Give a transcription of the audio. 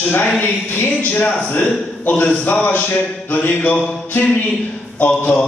Przynajmniej 5 razy odezwała się do niego tymi oto